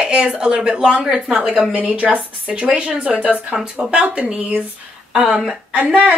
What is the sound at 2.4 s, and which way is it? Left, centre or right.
Speech, centre.